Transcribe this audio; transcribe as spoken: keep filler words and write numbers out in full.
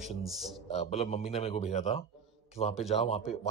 मतलब मम्मी ने मेरे को भेजा था कि वहाँ पे जा, वहाँ पे।